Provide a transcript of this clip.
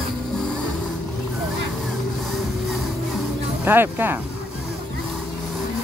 Ka ĕp ka.